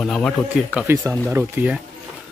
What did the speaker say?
बनावट होती है काफ़ी शानदार होती है।